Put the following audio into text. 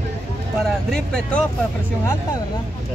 Para gripe, todo, para presión alta, ¿verdad?